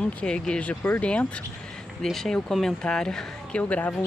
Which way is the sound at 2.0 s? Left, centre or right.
Centre.